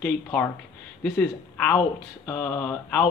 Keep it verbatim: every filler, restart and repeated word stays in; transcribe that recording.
Skate park. This is out, uh, out.